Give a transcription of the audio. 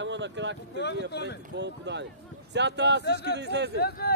На крак и тръгни напред и двойно подаване. Сега трябва всички да излезем.